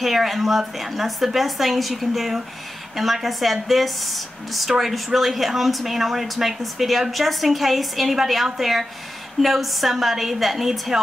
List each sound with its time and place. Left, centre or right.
0.0 s speech: centre